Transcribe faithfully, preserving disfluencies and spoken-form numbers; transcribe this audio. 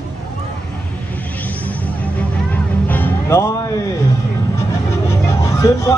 Rồi. Xuyên qua.